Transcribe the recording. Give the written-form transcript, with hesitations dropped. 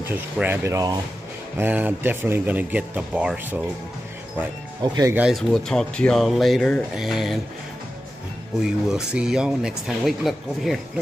Just grab it all. I'm definitely gonna get the bar soap. Right. Okay, guys, we'll talk to y'all later, and we will see y'all next time. Wait, look over here. Look.